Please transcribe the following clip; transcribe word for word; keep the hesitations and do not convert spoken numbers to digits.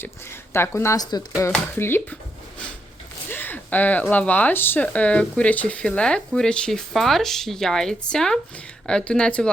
Так, у нас тут е, хліб, е, лаваш, е, куряче філе, курячий фарш, яйця, е, тунець у.